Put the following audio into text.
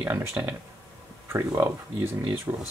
Understand it pretty well using these rules.